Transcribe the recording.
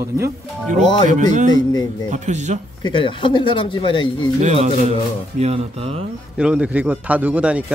거든요. 와, 옆에 있네. 다 펴지죠? 그러니까 하늘다람쥐 마냥 이게 있는 네, 것 같더라고요. 맞아요. 미안하다. 여러분들 그리고 다 누구 나니까.